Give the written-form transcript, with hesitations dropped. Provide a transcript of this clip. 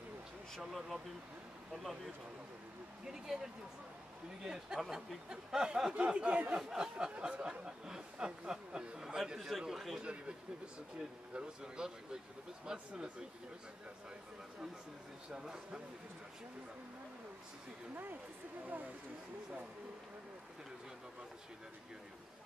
İnşallah Rabbim, Allah büyüktür. Günü gelir diyorsun. Günü gelir. Allah büyüktür. Günü gelir. Her teşekkür. Kocaeli vekilimiz, Ferruh Dündar vekilimiz, Mardin Nasılsınız? Vekilimiz. İyisiniz inşallah. Sizi gördüm. Allah razı olsun. Sağ olun. Televizyonda bazı şeyleri görüyoruz.